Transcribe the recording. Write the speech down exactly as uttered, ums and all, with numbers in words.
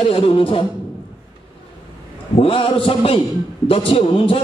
हुनुहुन्छ, उहाँहरू सबै दक्ष हुनुहुन्छ।